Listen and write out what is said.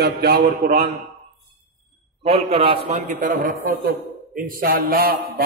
अब जाओ और कुरान खोल कर आसमान की तरफ रखो तो इंशाअल्लाह।